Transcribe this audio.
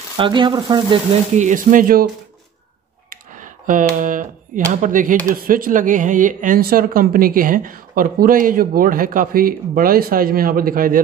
आगे यहाँ पर फ्रेंड्स देख लें कि इसमें जो यहाँ पर देखिए जो स्विच लगे हैं ये एंसर कंपनी के हैं और पूरा ये जो बोर्ड है काफ़ी बड़ा ही साइज में यहाँ पर दिखाई दे रहा है।